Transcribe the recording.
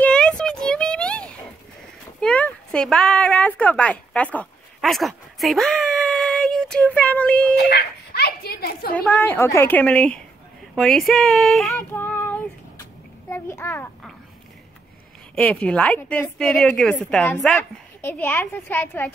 Yes, with you, baby. Yeah. Say bye, Rascal. Bye, Rascal. Rascal. Say bye, YouTube family. I did that. So say bye. Okay, Kimberly. What do you say? Bye, guys. Love you all. If you like this video, give us a thumbs up. If you haven't subscribed to our